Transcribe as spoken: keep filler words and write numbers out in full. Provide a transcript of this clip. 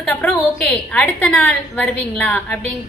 அதுக்கப்புறம் ஓகே அடுத்த நாள் வருவீங்களா அப்படின்னு.